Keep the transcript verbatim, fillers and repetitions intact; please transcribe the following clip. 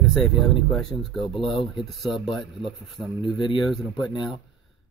Like I say, if you have any questions, go below, hit the sub button, look for some new videos that I'm putting out.